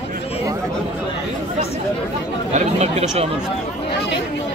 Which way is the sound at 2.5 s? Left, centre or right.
Right.